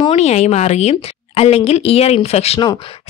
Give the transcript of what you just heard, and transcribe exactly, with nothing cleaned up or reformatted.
ന്യൂമോണിയായി മാറുകയും അല്ലെങ്കിൽ ഇയർ ഇൻഫെക്ഷനോ.